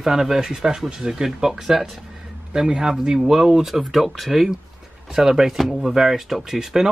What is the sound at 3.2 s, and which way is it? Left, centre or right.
Speech, centre.